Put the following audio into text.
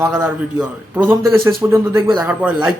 ধামাকাদার video হবে। প্রথম থেকে শেষ পর্যন্ত দেখবে, দেখার পরে লাইক।